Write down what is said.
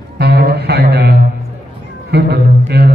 और फायदा।